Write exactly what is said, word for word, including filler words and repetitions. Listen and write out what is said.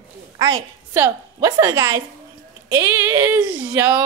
Alright, so what's up, guys? Is your